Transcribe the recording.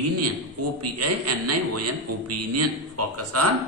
Opinion, O-P-I-N-I-O-N, opinion. Focus on.